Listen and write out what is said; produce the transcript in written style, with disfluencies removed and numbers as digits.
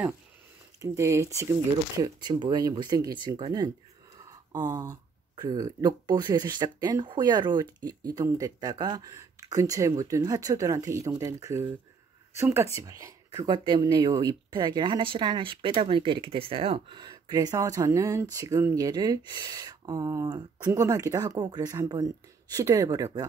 근데 지금 요렇게 지금 모양이 못생겨진 거는 그 녹보수에서 시작된 호야로 이동됐다가 근처에 묻은 화초들한테 이동된 그 솜깍지벌레, 그것 때문에 요 잎사귀를 하나씩 하나씩 빼다 보니까 이렇게 됐어요. 그래서 저는 지금 얘를 궁금하기도 하고 그래서 한번 시도해 보려고요.